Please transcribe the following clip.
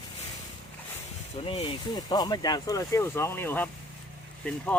ตัวนี้คือท่อมาจากโซลาร์เซลล์2 นิ้วครับ เป็นท่อ